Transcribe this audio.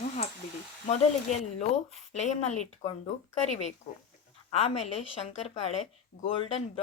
ಹಾಕಿಬಿಡಿ. ಮೊದಲಿಗೆ ಲೋ ಫ್ಲೇಮ್ನಲ್ಲಿ ಇಟ್ಕೊಂಡು ಕರಿಬೇಕು. ಆಮೇಲೆ ಶಂಕರಪಾಳೆ ಗೋಲ್ಡನ್.